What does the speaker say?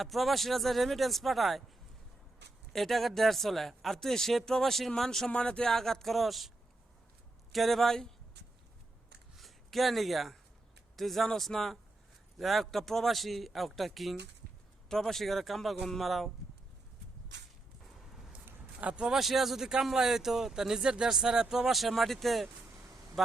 আর প্রবাসীরা যে রেমিটেন্স পাঠায় এটাকে দেশ চলে, আর তুই সেই প্রবাসীর মান সম্মানে তুই আঘাত করস কে রে ভাই? কে নিগা? তুই জানোস না যে একটা প্রবাসী একটা কিং? প্রবাসী করে কামলা গন মারাও। আর প্রবাসীরা যদি কামলা হইতো তা নিজের দেশ ছাড়া প্রবাসের মাটিতে।